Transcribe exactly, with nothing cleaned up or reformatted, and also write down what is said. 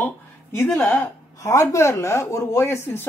இதில் ஹார்ட்வேரில் ஒரு OS install.